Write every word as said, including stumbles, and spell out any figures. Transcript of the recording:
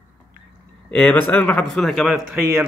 إيه بس أنا راح أضيف لها كمان طحين.